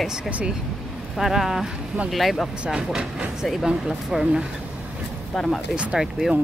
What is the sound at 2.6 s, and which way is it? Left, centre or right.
Speech, centre.